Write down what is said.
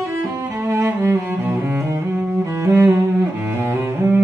(no speech)